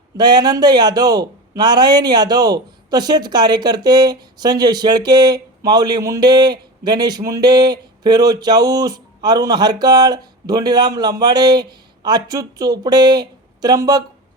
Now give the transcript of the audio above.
दयानंद यादव, नारायण यादव तसेच कार्यकर्ते संजय शेळके, माऊली मुंडे, गणेश मुंडे, फेरोज चाऊस, अरुण हरकाळ, धोंडीराम लंबाडे, अच्युत चोपडे, त्र्यंबक.